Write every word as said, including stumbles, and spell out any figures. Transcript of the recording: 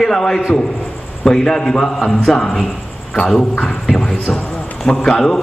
लावायचो. पहिला दिवा आमचा आम्ही काळोखात ठेवायचो. मग काळोख.